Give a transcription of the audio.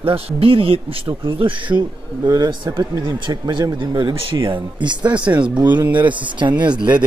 1.79'da şu böyle sepet mi diyeyim, çekmece mi diyeyim, böyle bir şey yani. İsterseniz bu ürünlere siz kendiniz LED.